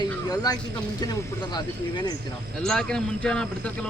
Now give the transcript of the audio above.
ಎಲ್ಲಕ್ಕಿಂತ ಮುಂಚೆನೇ ಬಿಟ್ಬಿಡ್ತಾರಲ್ಲ, ಅದಕ್ಕೆ ನೀವೇನು ಹೇಳ್ತೀರಾ? ಎಲ್ಲಕ್ಕಿಂತ ಮುಂಚೆನ ಬಿಡ್ತಾರೆ ಕೆಲವು.